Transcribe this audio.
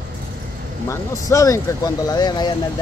Más no saben que cuando la vean allá en el